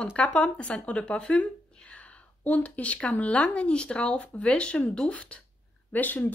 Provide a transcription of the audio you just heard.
Von Kappa, ist ein Eau de Parfüm. Und ich kam lange nicht drauf, welchem Duft, welchem